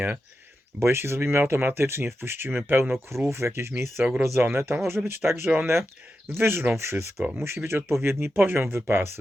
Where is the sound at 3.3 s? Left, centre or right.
Right.